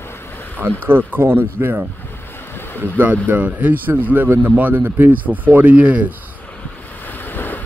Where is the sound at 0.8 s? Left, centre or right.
Right.